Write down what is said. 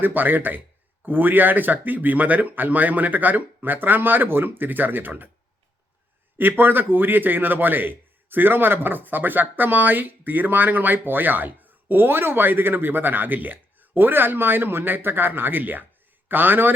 പറയട്ടെ, കൂരിയായുടെ ശക്തി വിമതരും അൽമായ മുന്നേറ്റക്കാരും മെത്രാന്മാർ പോലും തിരിച്ചറിഞ്ഞിട്ടുണ്ട്. ഇപ്പോഴത്തെ കൂരിയ ചെയ്യുന്നത് പോലെ സീറോ മലബാർ സഭ ശക്തമായി തീരുമാനങ്ങളുമായി പോയാൽ ഒരു വൈദികനും വിമതനാകില്ല, ഒരു അൽമായനും മുന്നേറ്റക്കാരനാകില്ല. കാനോന.